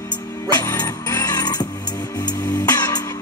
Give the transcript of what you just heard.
Red.